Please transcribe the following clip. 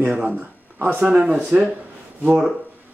Միհրանը։ Ասանեն ըսէ, որ